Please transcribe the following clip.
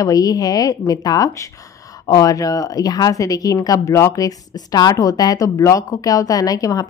वही है मिताक्ष। और यहाँ से देखिए इनका ब्लॉक स्टार्ट होता है। तो ब्लॉक को क्या होता है ना कि वहाँ।